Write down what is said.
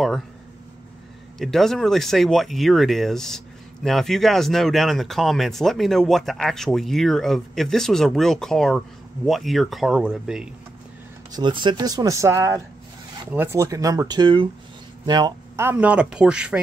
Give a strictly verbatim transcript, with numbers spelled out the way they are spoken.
It doesn't really say what year it is. Now, if you guys know down in the comments, let me know what the actual year of, if this was a real car, what year car would it be? So let's set this one aside and let's look at number two. Now, I'm not a Porsche fan.